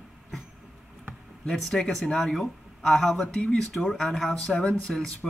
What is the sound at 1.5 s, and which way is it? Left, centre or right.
Speech, centre.